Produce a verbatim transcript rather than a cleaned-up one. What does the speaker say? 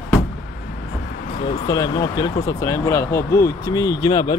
Ustalar bilan olib kelib ko'rsatsalar ham bo'ladi. Xo'p, bu ikki ming yigirma bir.